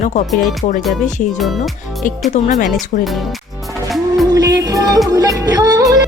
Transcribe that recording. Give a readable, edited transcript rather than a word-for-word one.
Copyright পড়ে যাবে, সেই জন্য একটু তোমরা ম্যানেজ করে নিও। ফুলে ফুলে।